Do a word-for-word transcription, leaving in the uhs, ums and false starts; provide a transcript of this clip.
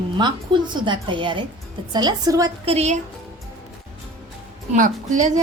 माखुल सुद्धा तयार आहे. तर चला सुरुवात करूया. माखुल्या.